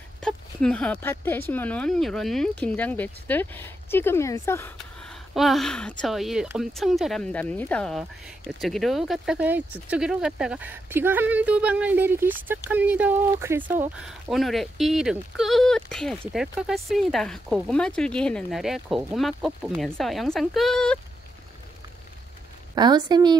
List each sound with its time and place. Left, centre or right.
0.2 s speech: centre
22.8 s a woman's voice: centre